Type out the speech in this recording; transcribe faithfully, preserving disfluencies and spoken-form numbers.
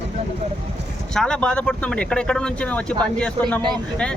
చాలా బాధపడుతున్నామండి. ఎక్కడెక్కడ నుంచి మేము వచ్చి పని చేస్తున్నాము. ఏ,